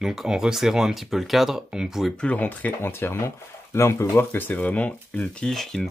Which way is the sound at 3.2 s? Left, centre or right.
Left.